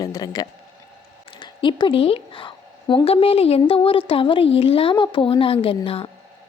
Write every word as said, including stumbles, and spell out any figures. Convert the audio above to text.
வந்துடுங்க. இப்படி உங்கள் மேலே எந்த ஒரு தவறு இல்லாமல் போனாங்கன்னா.